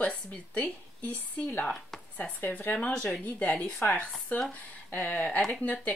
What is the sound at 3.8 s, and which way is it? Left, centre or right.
Speech, left.